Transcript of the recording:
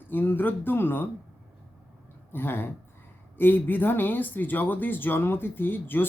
ইন্দ্রদ্যুম্ন, হ্যাঁ, এই বিধানে শ্রী জগদীশ জন্মতিথি।